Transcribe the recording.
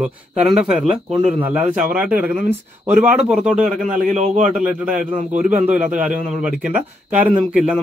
Current അഫയറിൽ കൊണ്ടുവരുന്നത്. അല്ലാതെ ചവറായിട്ട് കിടക്കുന്ന, മീൻസ് ഒരുപാട് പുറത്തോട്ട് കിടക്കുന്ന അല്ലെങ്കിൽ ലോകമായിട്ട് റിലേറ്റഡ് ആയിട്ട് നമുക്ക് ഒരു ബന്ധമില്ലാത്ത കാര്യങ്ങൾ നമ്മൾ പഠിക്കേണ്ട കാര്യം നമുക്കില്ല.